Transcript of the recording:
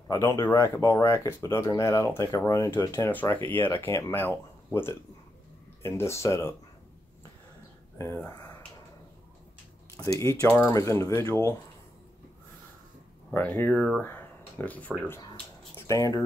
I don't do racquetball rackets, but other than that, I don't think I've run into a tennis racket yet I can't mount with it in this setup. Yeah. See, each arm is individual. Right here, this is for your standard.